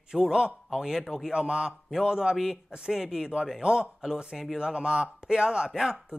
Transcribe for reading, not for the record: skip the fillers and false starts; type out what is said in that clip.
ရိုးတော့အောင်ရဲတော်ကီအောက်မှာမျောသွားပြီးအဆင်ပြေသွားပြန်ရော။အဲ့လိုအဆင်ပြေသွားကမှဖះကပြန်သူ။